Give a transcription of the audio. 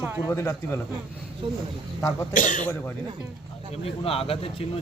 শুক্রবার দিন রাত্রিবেলাতে, তারপর থেকে আর যোগাযোগ হয়নি নাকি? এমনি কোনো আঘাতের চিহ্ন?